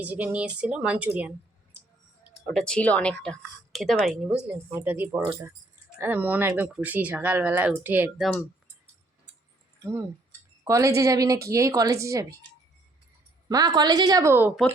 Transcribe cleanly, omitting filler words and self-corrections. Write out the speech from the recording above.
Chicken নিয়ে এসেছিলো, Manchurian, ওটা ছিল অনেকটা, খেতে পারিনি বুঝলেন, ওইটা দিয়ে পরোটা। মন একদম খুশি সকালবেলা উঠে একদম। কলেজে যাবি নাকি? এই কলেজে যাবি মা? কলেজে যাবো।